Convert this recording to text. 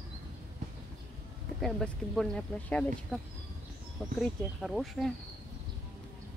Такая баскетбольная площадочка. Покрытие хорошее.